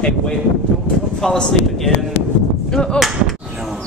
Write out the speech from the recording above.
Hey, wait, don't fall asleep again. Oh. You know,